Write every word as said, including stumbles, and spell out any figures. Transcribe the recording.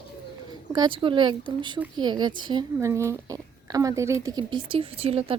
গাছগুলো একদম শুকিয়ে গেছে, মানে আমাদের এইদিকে বৃষ্টি হয়েছিল, তার।